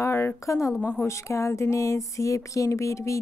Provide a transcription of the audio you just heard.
Kanalıma hoş geldiniz. Yepyeni bir